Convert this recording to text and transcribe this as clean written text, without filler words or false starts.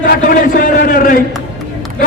दाखवल्याशिवाय राहणार नाही.